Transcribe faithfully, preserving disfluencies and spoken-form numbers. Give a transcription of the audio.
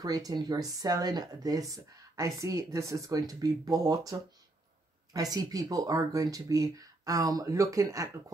Creating, you're selling this. I see this is going to be bought. I see people are going to be um, looking at the